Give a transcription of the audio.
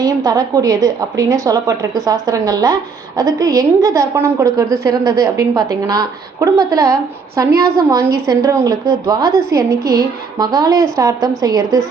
தரக்கூடியது அப்படின்னு சொல்லப்பட்டிருக்கு சாஸ்திரங்களில். அதுக்கு எங்கே தர்ப்பணம் கொடுக்கறது சிறந்தது அப்படின்னு பார்த்தீங்கன்னா, குடும்பத்தில் சந்நியாசம் வாங்கி சென்றவங்களுக்கு துவாதசி அன்னைக்கு மகாலய சிரார்த்தம் செய்யறது.